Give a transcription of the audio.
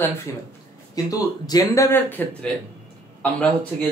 And female. কিন্তু জেন্ডারের ক্ষেত্রে আমরা হচ্ছে গিয়ে